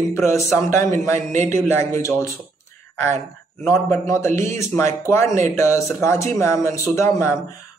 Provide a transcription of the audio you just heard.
Impress sometime in my native language also. And not but not the least, my coordinators Raji ma'am and Sudha ma'am,